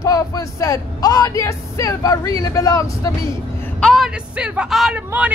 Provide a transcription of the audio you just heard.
Powerful said, all their silver really belongs to me. All the silver, all the money.